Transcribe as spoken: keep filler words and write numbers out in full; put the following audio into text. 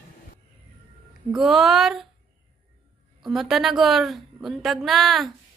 Gor! Umata na, Gor. Buntag na.